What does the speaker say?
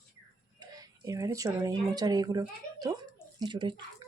এবারে চলুন এই মোচার এগুলো তো এঁচোড়ের।